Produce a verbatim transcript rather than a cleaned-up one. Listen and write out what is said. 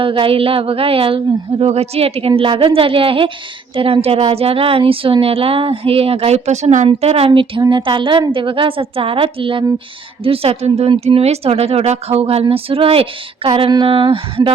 गाईला बघा या रोगाची या ठिकाणी लागण झाली आहे. तर आमच्या राजाला आणि सोन्याला हे गाईपासून अंतर आम्ही ठेवण्यात आलं आणि ते बघा असा चारा तिला दिवसातून दोन तीन वेळेस थोडा थोडा खाऊ घालणं सुरू आहे, कारण डॉ.